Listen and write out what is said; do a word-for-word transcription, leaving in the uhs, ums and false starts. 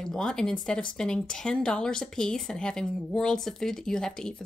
Want. And instead of spending ten dollars a piece and having worlds of food that you have to eat for